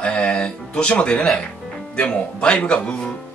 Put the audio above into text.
どうしても出れない。でも、バイブがブー。